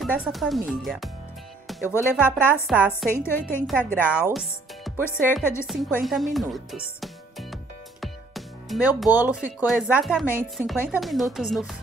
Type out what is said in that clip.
Dessa família. Eu vou levar para assar a 180 graus por cerca de 50 minutos. Meu bolo ficou exatamente 50 minutos no